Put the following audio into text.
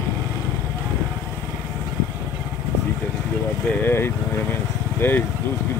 Fica aqui da BR, mais ou menos 10, 12 quilômetros.